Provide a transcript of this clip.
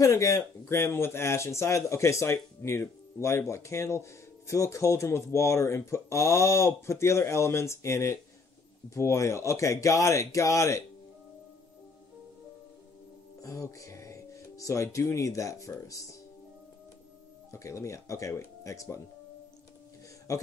Pentagram with ash inside. Okay, so I need to light a black candle, fill a cauldron with water, and put the other elements in it. Boil. Okay, got it, got it. Okay, so I do need that first. Okay, let me out. Okay, wait, X button. Okay.